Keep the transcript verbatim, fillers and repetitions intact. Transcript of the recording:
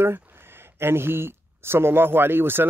And he, sallallahu alayhi wasallam,